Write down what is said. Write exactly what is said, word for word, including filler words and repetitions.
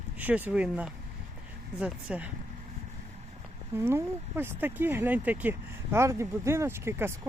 Щось винна за це. Ну, ось такі, глянь, такі гарні будиночки, казкові.